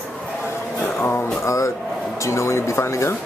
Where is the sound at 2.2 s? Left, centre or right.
Left.